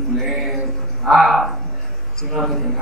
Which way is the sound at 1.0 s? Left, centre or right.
Centre.